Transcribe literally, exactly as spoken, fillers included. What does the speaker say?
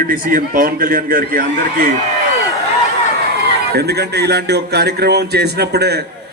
CM Pawan Kalyan గారికి, అందరికీ. ఎందుకంటే ఇలాంటి ఒక కార్యక్రమం చేసినప్పుడే.